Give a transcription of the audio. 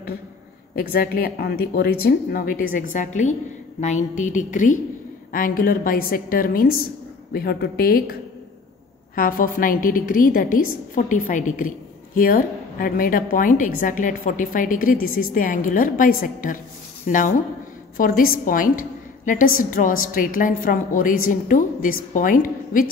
Exactly on the origin. Now it is exactly 90 degree. Angular bisector means we have to take half of 90 degree, that is 45 degree. Here I had made a point exactly at 45 degree. This is the angular bisector. Now for this point, let us draw a straight line from origin to this point, which